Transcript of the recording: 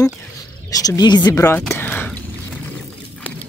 Щоб їх зібрати.